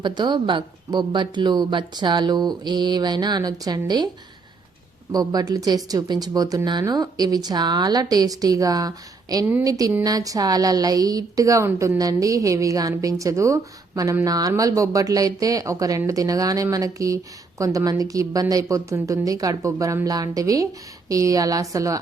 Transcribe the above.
తో బొబ్బట్లు, బచ్చాలు ఏవైనా అనొచ్చండి. బొబ్బట్లు చేసి చూపించబోతున్నాను. ఇవి చాలా టేస్టీగా, ఎన్ని తిన్నా చాలా లైట్గా ఉంటుందండి, హెవీగా అనిపించదు. మనం నార్మల్ బొబ్బట్లు అయితే ఒక రెండు తినగానే మనకి కొంతమందికి ఇబ్బంది అయిపోతుంటుంది, కడుపు ఉబ్బరం లాంటివి. ఇవి అలా అసలు.